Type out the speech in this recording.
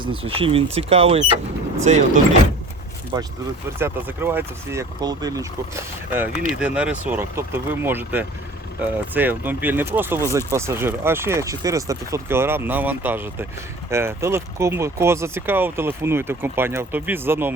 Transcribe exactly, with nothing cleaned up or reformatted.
Бізнесу. Чим він цікавий, цей автомобіль, бачите, дверцята закриваються всі як в холодильничку. Е, Він йде на ресорах, тобто ви можете е, цей автомобіль не просто возити пасажир, а ще чотириста-п'ятсот кілограмів навантажити. Е, теле- кому- Кого зацікавив, телефонуйте в компанію «Автобіз» за номером.